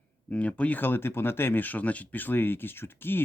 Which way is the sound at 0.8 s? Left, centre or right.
Left.